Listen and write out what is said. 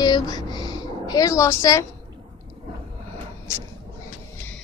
Here's Lasse.